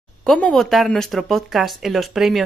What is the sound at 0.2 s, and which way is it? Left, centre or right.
Speech, centre.